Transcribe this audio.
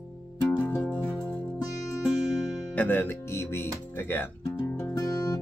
And then E, B again.